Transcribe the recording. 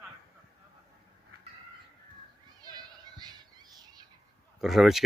Коржовички.